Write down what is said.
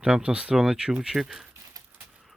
W tamtą stronę ci uciekł.